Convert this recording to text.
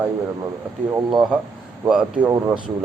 വരുന്നത്. അത്തിഉല്ലാഹ വ അത്തിഉർ റസൂൽ.